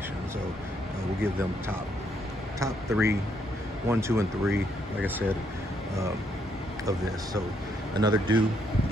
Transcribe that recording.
So we'll give them top three, 1, 2, and 3, like I said, of this. So another do.